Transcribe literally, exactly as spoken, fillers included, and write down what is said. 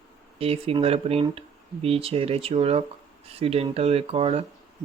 ए fingerprint, बी चेहऱ्याची ओळख, C dental record.